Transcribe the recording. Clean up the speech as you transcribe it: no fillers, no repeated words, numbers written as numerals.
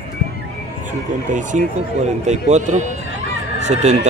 55 44 70.